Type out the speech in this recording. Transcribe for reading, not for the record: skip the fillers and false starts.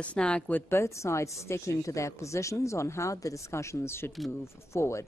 Snag with both sides sticking to their positions on how the discussions should move forward.